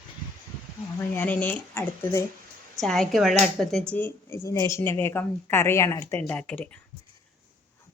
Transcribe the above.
അപ്പോൾ ഞാനിനി അടുത്തത് ചായക്ക് വെള്ളം അടുപ്പത്ത് വെച്ച് ഇതിന് ശേഷം വേഗം കറിയാണ് അടുത്ത് ഉണ്ടാക്കൽ.